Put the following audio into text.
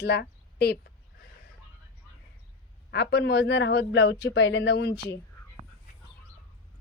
Tape. आपण मोजणार आहोत ब्लाऊजची पहिल्यांदा उंची.